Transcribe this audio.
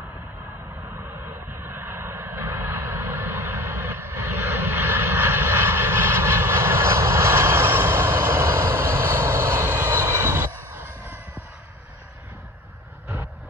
(no speech)